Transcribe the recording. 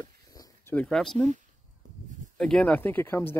To the Craftsman. Again, I think it comes down.